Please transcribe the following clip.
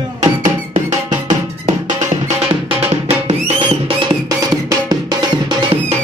(no speech)